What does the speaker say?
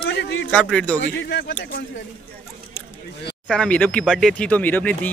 कब ट्रीट दोगी? सर मीरब की बर्थडे थी तो मीरब ने दी।